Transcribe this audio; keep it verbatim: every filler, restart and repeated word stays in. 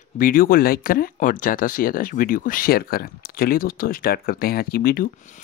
Video को like करें और ज़्यादा से ज़्यादा इस वीडियो को शेयर करें। चलिए दोस्तों, स्टार्ट करते हैं आज की वीडियो।